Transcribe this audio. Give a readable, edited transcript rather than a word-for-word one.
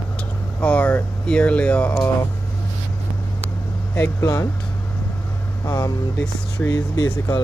Or earlier eggplant. This tree is basically